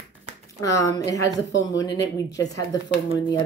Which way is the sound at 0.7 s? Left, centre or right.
Centre.